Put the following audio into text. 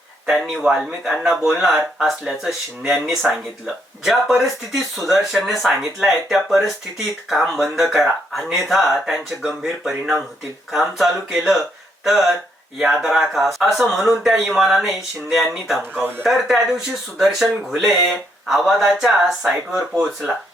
त्यांनी वाल्मिक अण्णा बोलणार असल्याचं शिंदे यांनी सांगितलं. ज्या परिस्थितीत सुदर्शनने सांगितलंय त्या परिस्थितीत काम बंद करा, अन्यथा त्यांचे गंभीर परिणाम होतील. काम चालू केलं तर याद राखा, असं म्हणून त्या इमानाने शिंदे यांनी धमकावलं. तर त्या दिवशी सुदर्शन घुले आवादाच्या साईटवर पोहोचला.